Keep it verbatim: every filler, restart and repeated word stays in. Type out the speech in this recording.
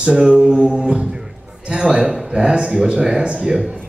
So, Tal, I have to ask you, what should I ask you?